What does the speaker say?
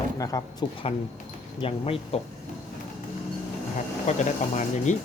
นะครับ สุพรรณ ยังไม่ตก นะครับ ก็จะได้ประมาณอย่างนี้